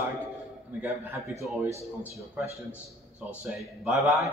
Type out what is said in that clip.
Like, and again, I'm happy to always answer your questions. So I'll say bye bye.